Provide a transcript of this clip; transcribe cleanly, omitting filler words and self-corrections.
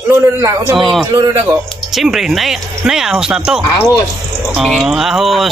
Lunod na, unsa may lunod ako? Siyempre, nay ahos na to. Ahos. Okay. Oh, ahos.